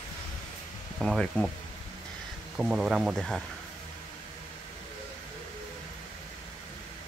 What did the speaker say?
Vamos a ver cómo logramos dejar.